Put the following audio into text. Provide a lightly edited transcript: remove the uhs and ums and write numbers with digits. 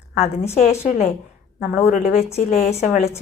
അതിന് ശേഷമില്ലേ നമ്മൾ ഉരുളി വെച്ച് ലേശം.